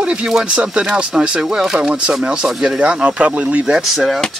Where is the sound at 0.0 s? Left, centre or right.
Right.